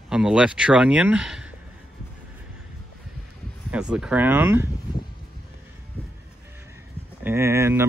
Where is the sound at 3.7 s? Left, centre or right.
Centre.